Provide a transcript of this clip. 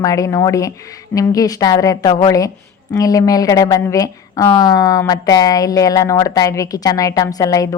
ಮಾಡಿ ನೋಡಿ, ನಿಮಗೆ ಇಷ್ಟ ಆದರೆ ತಗೊಳ್ಳಿ. ಇಲ್ಲಿ ಮೇಲ್ಗಡೆ ಬಂದ್ವಿ. ಮತ್ತು ಇಲ್ಲಿ ಎಲ್ಲ ನೋಡ್ತಾ ಇದ್ವಿ, ಕಿಚನ್ ಐಟಮ್ಸ್ ಎಲ್ಲ ಇದ್ವು.